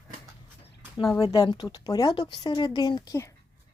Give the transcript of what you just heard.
Наведемо тут порядок всерединки.